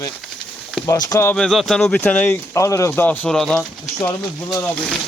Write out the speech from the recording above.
Başka abi zaten o bir taneyi alırız daha sonradan. Kuşlarımız bunlar abi.